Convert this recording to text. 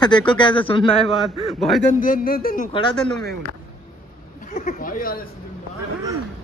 देखो कैसे सुनना है बात भाई, दन दन दन खड़ा दन में। भाई।